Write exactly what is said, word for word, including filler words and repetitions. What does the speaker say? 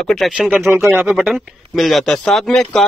आपको traction control का यहाँ पे बटन मिल जाता है। साथ में कार।